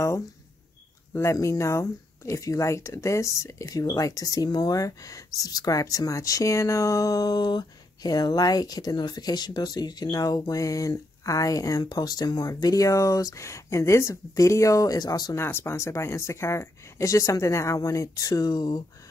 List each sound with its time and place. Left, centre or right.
1.1 s speech: left
15.3 s speech: left